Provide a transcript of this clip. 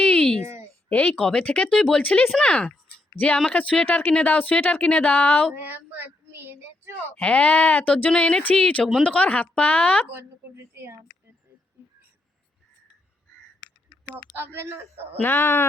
এই কবে থেকে তুই বলছিলিস না যে আমাকে সোয়েটার কিনে দাও, সোয়েটার কিনে দাও। হ্যাঁ, তোর জন্য এনেছি। চোখ বন্ধ কর, হাত পাত। ঠকাবে না তো? না।